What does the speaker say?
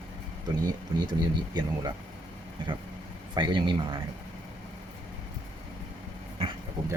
ตัวนี้ ตัวนี้ ตัวนี้ ตัวนี้เปลี่ยนมาหมดแล้ว นะครับ ไฟก็ยังไม่มาครับ อ่ะเดี๋ยวผมจะ